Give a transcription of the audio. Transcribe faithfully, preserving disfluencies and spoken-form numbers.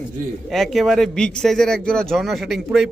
জি। একেবারে বিগ সাইজের এক জোড়া ঝর্ণা শাটিং, পুরো।